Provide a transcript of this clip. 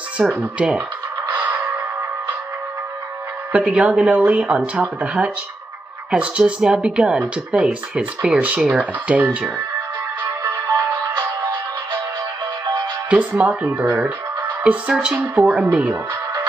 Certain death. But the young anole on top of the hutch has just now begun to face his fair share of danger. This mockingbird is searching for a meal.